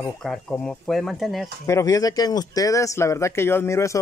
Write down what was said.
Buscar cómo puede mantenerse. Pero fíjese que en ustedes, la verdad que yo admiro eso.